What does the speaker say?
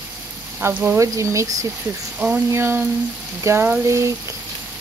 I've already mixed it with onion, garlic.